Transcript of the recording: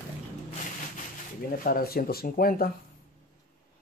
Que viene para el 150.